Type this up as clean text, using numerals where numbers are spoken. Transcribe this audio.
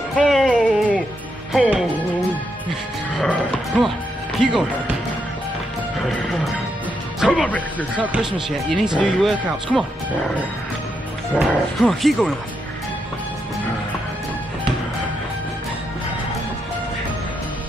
Oh! Oh! Come on, keep going. Come on, Richard. It's not Christmas yet. You need to do your workouts. Come on. Come on, keep going, lad.